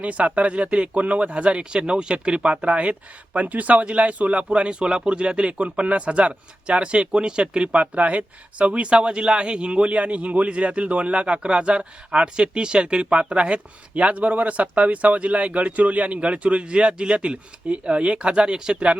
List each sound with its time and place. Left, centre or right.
0.0 s speech: right